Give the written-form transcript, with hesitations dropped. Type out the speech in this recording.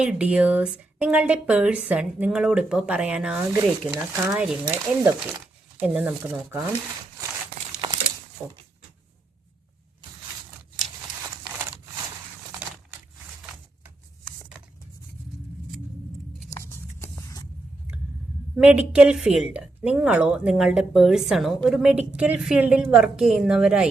Dears, നിങ്ങളുടെ person നിങ്ങളോടിപ്പോൾ പറയാൻ ആഗ്രഹിക്കുന്ന കാര്യങ്ങൾ എന്തൊക്കെ എന്ന് നമുക്ക് നോക്കാം. മെഡിക്കൽ ഫീൽഡ്, നിങ്ങളോ നിങ്ങളുടെ പേഴ്സണോ ഒരു മെഡിക്കൽ ഫീൽഡിൽ വർക്ക് ചെയ്യുന്നവരായി.